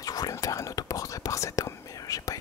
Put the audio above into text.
Je voulais me faire un autoportrait par cet homme, mais j'ai pas.